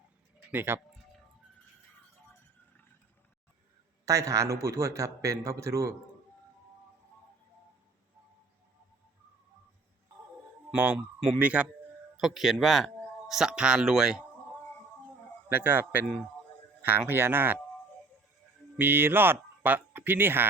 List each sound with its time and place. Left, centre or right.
0.5 s speech: right
4.0 s a man's voice: right
10.8 s speech: right
12.1 s speech: centre
15.4 s speech: right
17.1 s speech: right
18.8 s speech: right